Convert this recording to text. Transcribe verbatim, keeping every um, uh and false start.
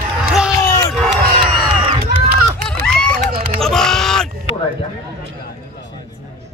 Come on!